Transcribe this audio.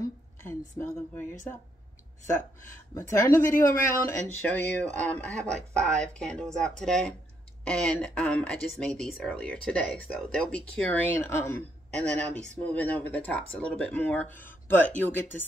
And smell them for yourself. So I'm gonna turn the video around and show you. I have like 5 candles out today, and I just made these earlier today. So they'll be curing, and then I'll be smoothing over the tops a little bit more, but you'll get to